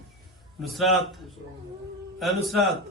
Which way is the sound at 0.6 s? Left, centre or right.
Centre.